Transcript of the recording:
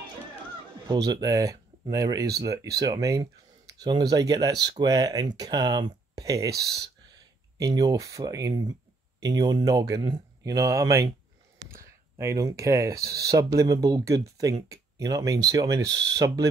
Pause it there. And there it is, look, you see what I mean? As long as they get that square and calm piss in your fucking, in your noggin, you know what I mean? They don't care. Sublimable good think. You know what I mean? See what I mean? It's